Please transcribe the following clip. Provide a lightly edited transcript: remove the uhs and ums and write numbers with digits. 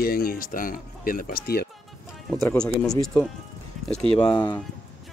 Y está bien de pastillas. Otra cosa que hemos visto es que lleva.